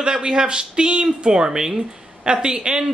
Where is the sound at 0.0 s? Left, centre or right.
Right.